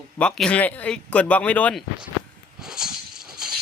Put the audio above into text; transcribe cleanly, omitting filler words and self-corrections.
บล็อกยังไงเอ้ยกดบล็อกไม่โดน